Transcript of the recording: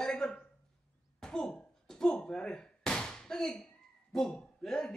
Very good. Boom! Boom! Pare. Tangig! Boom!